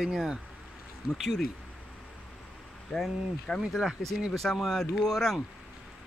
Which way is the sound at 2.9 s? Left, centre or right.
Centre.